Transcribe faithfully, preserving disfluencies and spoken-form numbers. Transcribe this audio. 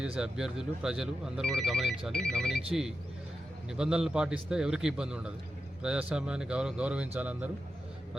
చేసే అభ్యర్థులు, ప్రజలు అందరూ కూడా గమనించాలి. గమనించి నిబంధనలు పాటిస్తే ఎవరికీ ఇబ్బంది ఉండదు. ప్రజాస్వామ్యాన్ని గౌరవ గౌరవించాలి అందరూ.